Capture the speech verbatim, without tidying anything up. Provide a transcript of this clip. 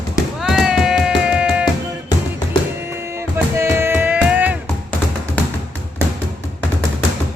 واہگرو جی کی فتح۔